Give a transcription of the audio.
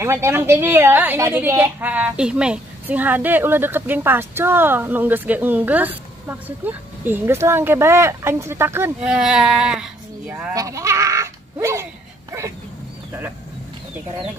Emang ti dieu. Ah, ini di dia. Ih, Me, sing hade ulah deket geng pascol, nu geus ge enggeus. Maksudnya? Ih, geus lah engke bae aing ceritakeun. Eh, siap. Lah, lah.